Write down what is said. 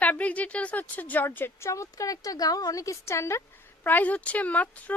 Fabric details হচ্ছে georgette. চমৎকার একটা গাউন, অনেক স্ট্যান্ডার্ড। প্রাইস হচ্ছে মাত্র